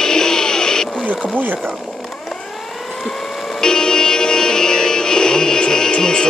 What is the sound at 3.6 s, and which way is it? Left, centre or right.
Music, centre.